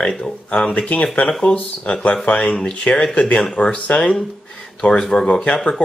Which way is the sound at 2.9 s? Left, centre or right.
Left.